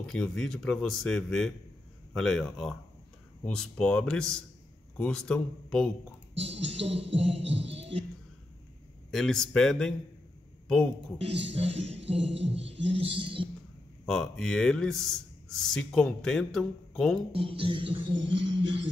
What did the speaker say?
Pouquinho o vídeo para você ver. Olha aí, ó. Os pobres custam pouco. Eles pedem pouco. Ó, e eles se contentam com.